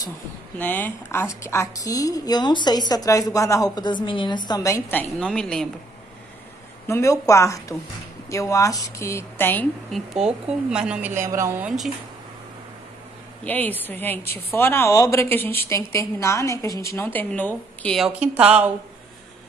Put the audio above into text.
Né? Aqui, eu não sei se atrás do guarda-roupa das meninas também tem, não me lembro. No meu quarto, eu acho que tem um pouco, mas não me lembro aonde. E é isso, gente. Fora a obra que a gente tem que terminar, né? Que a gente não terminou, que é o quintal.